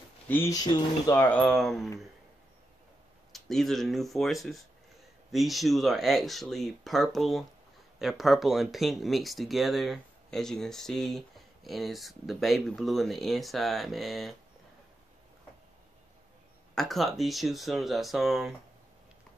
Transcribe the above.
These shoes are, these are the new Forces. These shoes are actually purple. They're purple and pink mixed together, as you can see. And it's the baby blue in the inside, man. I caught these shoes as soon as I saw them.